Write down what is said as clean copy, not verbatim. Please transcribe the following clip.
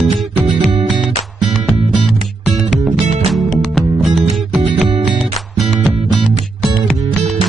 (no speech)